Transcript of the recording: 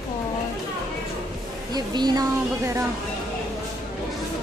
और ये वीणा वगैरह।